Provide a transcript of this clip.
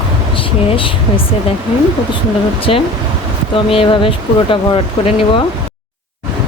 শেষ হয়েছে, দেখেন কত সুন্দর হচ্ছে। তো আমি এভাবে পুরোটা ভরাট করে নিব।